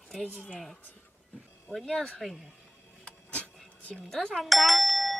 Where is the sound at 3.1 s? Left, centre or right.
Left.